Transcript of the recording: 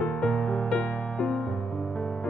(no speech)